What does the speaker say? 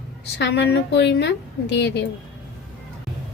সামান্য পরিমাণ দিয়ে দেব।